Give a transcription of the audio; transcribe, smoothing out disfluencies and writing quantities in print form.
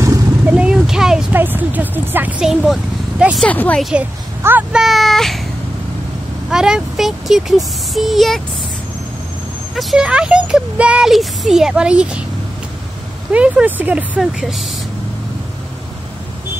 In the UK, it's basically just the exact same, but they're separated. Up there, I don't think you can see it. Actually, I can barely see it, but you can. Waiting for this to go to focus.